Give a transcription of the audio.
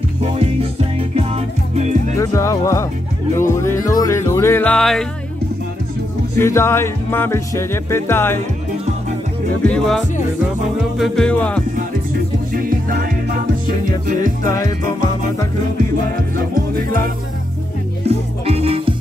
Bo jej szczęka Wybrała luli, luli, luli, laj. I daj, mamy się nie pytaj. By była, by była. Się nie pytaj, bo mama tak robiła za młodych lat.